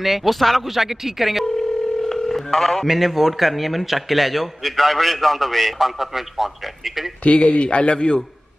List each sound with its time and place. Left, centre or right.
0.0 s a man's voice: centre
2.0 s telephone: centre
2.9 s a man's voice: centre
7.2 s a man's voice: left